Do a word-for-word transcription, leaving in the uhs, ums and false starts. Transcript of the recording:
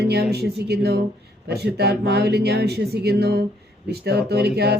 ഞാൻ വിശ്വസിക്കുന്നു. പരിശുദ്ധാത്മാവിലും ഞാൻ വിശ്വസിക്കുന്നു. വിശുദ്ധ കത്തോലിക്കാ.